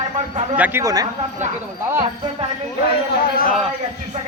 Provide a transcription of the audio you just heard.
जाकी कोण आहे?